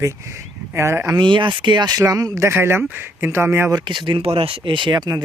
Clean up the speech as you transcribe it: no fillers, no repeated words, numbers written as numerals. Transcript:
আর আমি আজকে আসলাম, দেখাইলাম, কিন্তু আমি আবার কিছুদিন পর এসে আপনাদের।